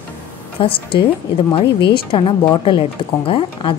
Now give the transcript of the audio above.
First இது மாதிரி வேஸ்ட்டான பாட்டில் எடுத்துக்கோங்க.